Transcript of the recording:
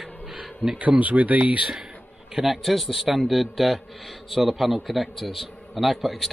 And it comes with these connectors, the standard solar panel connectors, and I've put